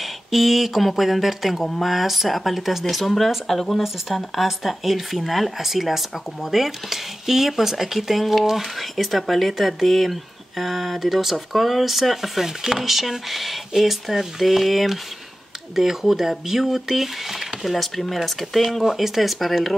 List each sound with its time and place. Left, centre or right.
0.0 s speech: centre
3.4 s speech: centre
4.1 s speech: centre
17.7 s speech: centre
18.9 s speech: centre